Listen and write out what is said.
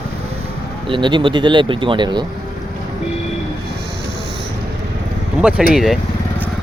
ಇಲ್ಲಿ ನದಿ ಮಧ್ಯದಲ್ಲೇ ಬ್ರಿಡ್ಜ್ ಮಾಡಿರೋದು. ತುಂಬ ಚಳಿ ಇದೆ.